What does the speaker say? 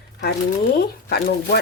Hari ni Kak Noh buat.